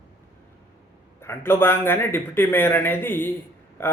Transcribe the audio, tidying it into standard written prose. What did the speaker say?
దాంట్లో భాగంగానే deputy mayor అనేది.